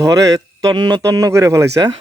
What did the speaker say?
ধরে তন্ন তন্ন করে ফেলাইছে।